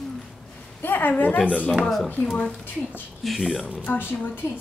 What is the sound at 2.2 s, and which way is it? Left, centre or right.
Speech, centre.